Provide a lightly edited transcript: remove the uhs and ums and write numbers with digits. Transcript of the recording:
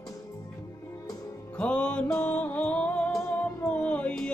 この想い。